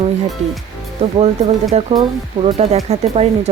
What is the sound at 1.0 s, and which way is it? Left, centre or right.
Speech, right.